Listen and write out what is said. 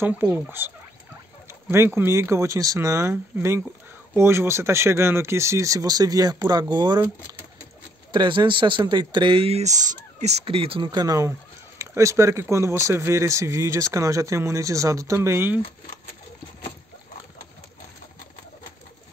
São poucos. Vem comigo que eu vou te ensinar. Vem. Hoje você está chegando aqui, se você vier por agora, 363 inscritos no canal. Eu espero que quando você ver esse vídeo, esse canal já tenha monetizado também.